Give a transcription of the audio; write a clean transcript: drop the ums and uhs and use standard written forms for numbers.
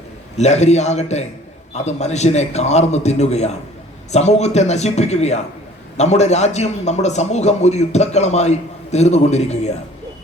ലഹരിയാകട്ടെ അത് മനുഷ്യനെ കാർന്നു തിന്നുകയാണ്, സമൂഹത്തെ നശിപ്പിക്കുകയാണ്. നമ്മുടെ രാജ്യം, നമ്മുടെ സമൂഹം ഒരു യുദ്ധക്കളമായി തീർന്നുകൊണ്ടിരിക്കുകയാണ്.